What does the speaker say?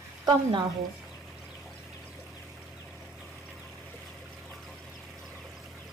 कम ना हो।